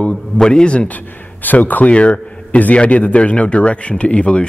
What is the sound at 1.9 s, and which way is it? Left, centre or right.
A man's voice, left.